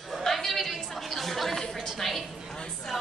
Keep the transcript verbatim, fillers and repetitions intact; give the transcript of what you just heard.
I'm going to be doing something a little bit different tonight. So.